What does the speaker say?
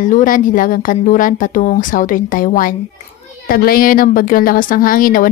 Kanluran, Hilagang Kanluran patungong Southern Taiwan. Taglay ngayon ng bagyo ang lakas ng hangin na